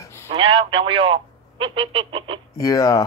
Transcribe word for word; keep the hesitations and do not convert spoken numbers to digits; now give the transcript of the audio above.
Yeah, don't we all? Yeah.